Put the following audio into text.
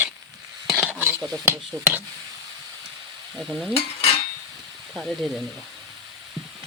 কত সুন্দর শুকনো। এখন আমি থালে ঢেলে নেব।